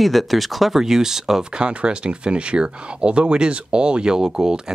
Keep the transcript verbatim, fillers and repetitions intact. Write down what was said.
That there's clever use of contrasting finish here. Although it is all yellow gold and